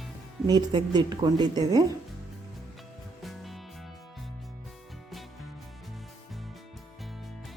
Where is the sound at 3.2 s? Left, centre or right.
Centre.